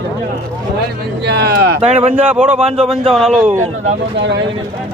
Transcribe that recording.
ત્રણ પંજા ફોડો 555. હાલો.